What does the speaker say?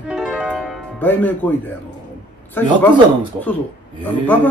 売名行為で最初ヤクザなんですか？そうそう。ババ